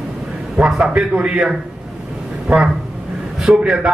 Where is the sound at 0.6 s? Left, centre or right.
Centre.